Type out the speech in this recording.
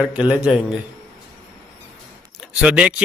करके ले जाएंगे। सो देखिए।